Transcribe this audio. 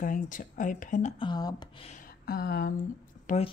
Going to open up both.